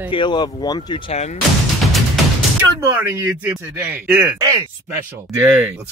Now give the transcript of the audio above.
Scale of 1 through 10. Good morning, YouTube. Today is a special day. Let's